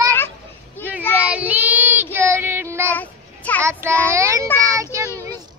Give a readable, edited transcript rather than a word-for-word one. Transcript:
Güzelliği görünmez. Saçlarında gümüş.